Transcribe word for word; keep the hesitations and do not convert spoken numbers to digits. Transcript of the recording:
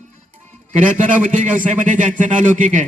खऱ्या अर्थानं उद्योग व्यवसायामध्ये ज्यांचं नाव लौकिक आहे.